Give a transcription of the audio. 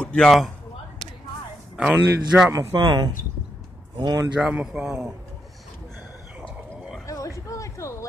Y'all. I don't need to drop my phone. I don't want to drop my phone. We should go like to the